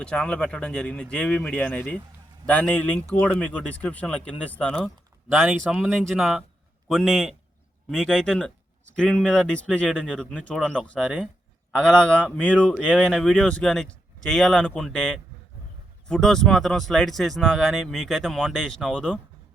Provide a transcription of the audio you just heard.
Channel పెట్టడం జరిగింది, JV media అనేది. దాని లింక్ కూడా మీకు డిస్క్రిప్షన్లో కింద ఇస్తాను. దానికి సంబంధించిన కొన్ని మీకైతే స్క్రీన్ మీద డిస్ప్లే చేయడం జరుగుతుంది, చూడండి ఒకసారి. అలాగా మీరు ఏవైనా వీడియోస్ కానీ చేయాలనుకుంటే ఫొటోస్ మాత్రం స్లైడ్స్ చేసినా కానీ మీకైతే మానిటైజేషన్ అవ్వదు.